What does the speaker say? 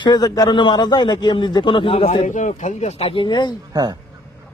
কারণে মারা যায় নাকি এমনি যে কোনো খেজুর গাছ থেকে? খেজুর গাছ কাটিয়ে নেই। হ্যাঁ।